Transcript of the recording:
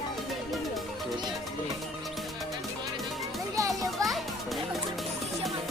Ne geliyor bak?